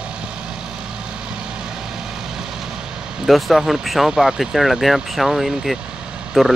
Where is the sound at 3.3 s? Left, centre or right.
Centre.